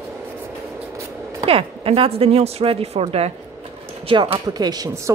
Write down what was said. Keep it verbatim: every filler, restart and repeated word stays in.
Yeah, and that's the nails ready for the gel application. So